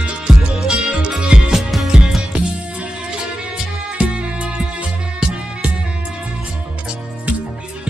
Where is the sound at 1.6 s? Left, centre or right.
Centre.